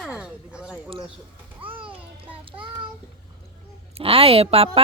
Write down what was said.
আয় পাপা।